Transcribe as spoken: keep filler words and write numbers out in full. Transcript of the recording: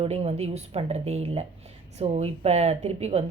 Loading வந்து use பண்ணுறதே இல்லை. ஸோ இப்போ திருப்பி வந்து.